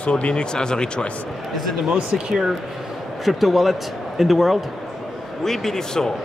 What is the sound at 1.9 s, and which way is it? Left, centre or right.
Speech, centre.